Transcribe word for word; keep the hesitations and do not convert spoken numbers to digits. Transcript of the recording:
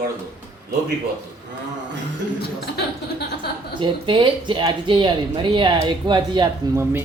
కూడదు, లోపి పోతుంది. చేస్తే చే- అది చేయాలి, మరి ఎక్కువ అతి చేస్తుంది మమ్మీ.